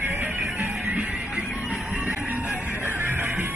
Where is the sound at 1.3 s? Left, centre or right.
Right.